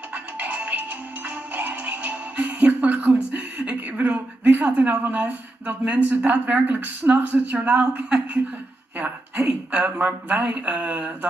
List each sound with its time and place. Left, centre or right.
0.4 s music: right
4.8 s speech: right
9.5 s speech: right
9.9 s speech: right